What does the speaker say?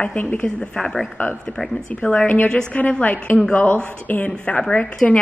I think because of the fabric of the pregnancy pillow, and you're just kind of like engulfed in fabric. So now